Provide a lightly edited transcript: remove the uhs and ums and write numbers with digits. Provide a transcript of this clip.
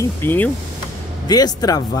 Limpinho, destravado.